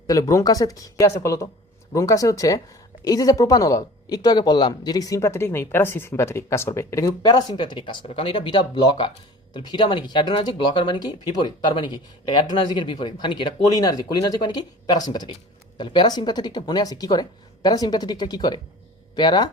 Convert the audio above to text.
তাহলে ব্রোঙ্কাসে কি আছে বলতো? ব্রোঙ্কাসে হচ্ছে এই যে যে প্রোপানলল একটু আগে বললাম যেটি সিম্প্যাথেটিক নেই প্যারাসিম্প্যাথেটিক কাজ করবে, এটা কিন্তু প্যারাসিম্প্যাথেটিক কাজ করবে, কারণ এটা বিটা ব্লকার। তাহলে বিটা মানে কি? অ্যাড্রেনার্জিক, ব্লকার মানে কি? বিপরীত। তার মানে কি এটা অ্যাড্রেনার্জিকের বিপরীত মানে কি? এটা কোলিনার্জিক, কোলিনার্জিক মানে কি? প্যারাসিম্প্যাথেটিক। তাহলে প্যারাসিম্প্যাথেটিকটা মনে আছে কি করে? প্যারাসিম্প্যাথেটিকটা কি করে? প্যারা